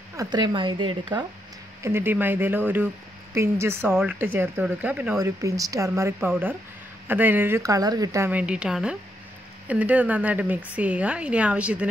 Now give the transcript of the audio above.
അത്രയും മൈദ എടുക്കുക. എന്നിട്ട് ഈ മൈദയിൽ ഒരു പിഞ്ച് സോൾട്ട് ചേർത്ത് കൊടുക്കുക. പിന്നെ ഒരു pinch turmeric powder, അതതിനൊരു colour കിട്ടാൻ വേണ്ടിയിട്ടാണ്. എന്നിട്ട് നന്നായിട്ട് മിക്സ് ചെയ്യുക. ഇനി ആവശ്യത്തിന്